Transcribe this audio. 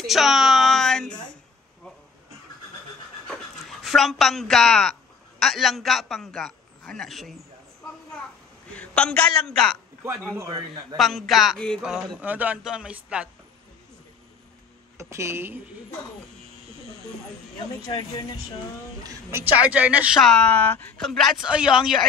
Chance! From Pangga. Ah, Langga, Pangga. Ana siya yun. Pangga, Langga. Pangga. Oh, doon, may slot. Okay. May charger na siya. May charger na siya. Congrats, Oyong. You are